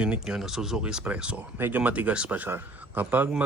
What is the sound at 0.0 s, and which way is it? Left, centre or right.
Speech, centre.